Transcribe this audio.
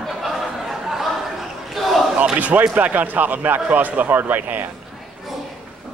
Oh, but he's right back on top of Matt Cross with a hard right hand.